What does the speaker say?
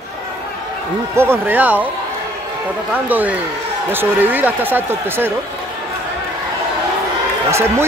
Un poco enredado. Está tratando de sobrevivir hasta asalto el tercero. Va a ser muy